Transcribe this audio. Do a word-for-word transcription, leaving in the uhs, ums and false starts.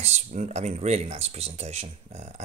I mean, really nice presentation. Uh,